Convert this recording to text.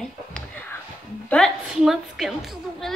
But let's get into the video.